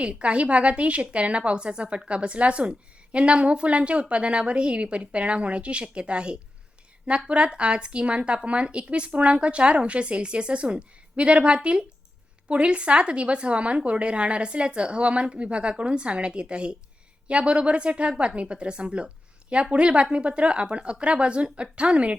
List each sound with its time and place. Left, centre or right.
0.0 s a woman's voice: right